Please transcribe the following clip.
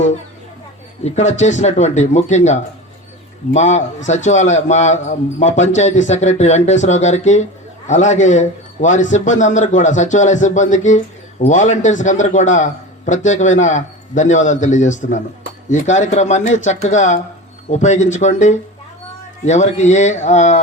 ఇక్కడ చేసినటువంటి ముఖ్యంగా మా సచివాలయ మా పంచాయతీ సెక్రటరీ వెంకటేశ్వరరావు గారికి, అలాగే వారి సిబ్బంది అందరికి కూడా, సచివాలయ సిబ్బందికి, వాలంటీర్స్కి అందరికి కూడా ప్రత్యేకమైన ధన్యవాదాలు తెలియజేస్తున్నాను. ఈ కార్యక్రమాన్ని చక్కగా ఉపయోగించుకోండి. ఎవరికి ఏ